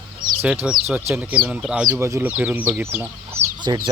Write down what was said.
Set स्वच्छ केल्यानंतर आजूबाजूला फिरून बघितला. सेटच्या.